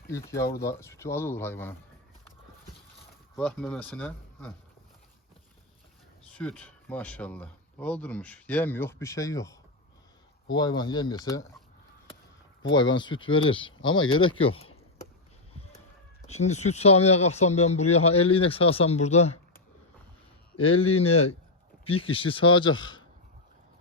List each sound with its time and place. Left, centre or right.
0.1 s speech: centre
3.3 s speech: centre
6.3 s speech: centre
12.7 s speech: centre
16.3 s speech: left